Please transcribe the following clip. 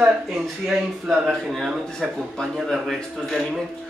La encía inflada generalmente se acompaña de restos de alimento.